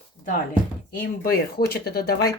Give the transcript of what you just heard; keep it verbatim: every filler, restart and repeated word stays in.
Далі імбир. Хочете, додавайте.